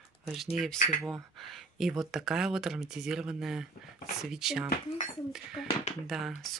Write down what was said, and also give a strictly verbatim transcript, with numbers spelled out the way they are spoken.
Важнее всего. И вот такая вот ароматизированная свеча. Да.